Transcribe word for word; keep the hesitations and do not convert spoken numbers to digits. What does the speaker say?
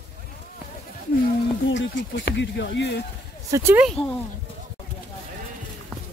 घोड़े के ऊपर से गिर गया ये। सच में? हाँ।